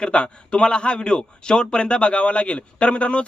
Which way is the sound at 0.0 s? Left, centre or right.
Left.